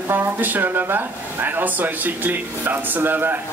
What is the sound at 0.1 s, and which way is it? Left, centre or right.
Speech, right.